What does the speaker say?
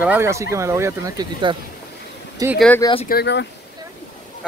Larga, así que me la voy a tener que quitar. Sí, ¿querés grabar? ¿Sí querés grabar?